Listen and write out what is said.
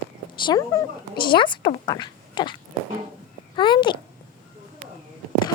ရမ်းရမ်းစတော့ကောင်းတာတွေ့လား။ဘာမှမသိ။